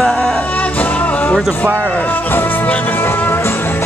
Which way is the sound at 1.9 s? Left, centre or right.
Left.